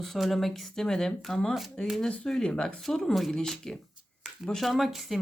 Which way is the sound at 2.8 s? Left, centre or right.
Centre.